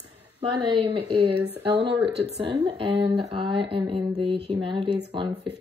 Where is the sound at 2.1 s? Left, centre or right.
Right.